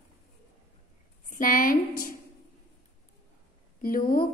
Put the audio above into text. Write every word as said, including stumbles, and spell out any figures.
Slant, loop.